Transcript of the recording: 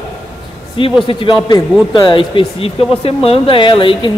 Se você tiver uma pergunta específica, você manda ela aí que a gente